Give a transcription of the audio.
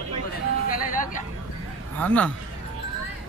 हाँ ना।